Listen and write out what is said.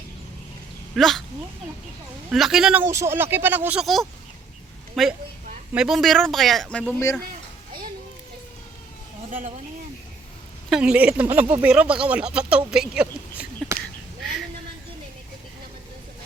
Lah! Ang laki na ng uso. Laki pa ng uso ko. May bumbero pa kaya? May bumbero. Ayan oh. Oh, dalawa na yan. Ang liit naman ng bumbero. Baka wala pa tubig yun. May ano naman dun eh. May tubig naman dun sa may.